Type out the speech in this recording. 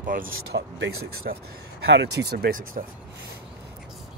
I was just taught basic stuff, how to teach the basic stuff.